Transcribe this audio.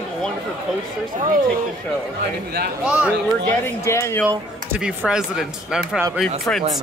One of her posters, and we take the show. Okay? We're getting Daniel to be president. I'm proud. I mean, Prince.